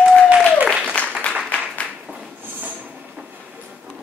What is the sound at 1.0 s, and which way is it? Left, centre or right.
Applause, left.